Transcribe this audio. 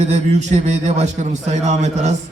Büyükşehir Belediye Başkanımız Sayın Ahmet Aras.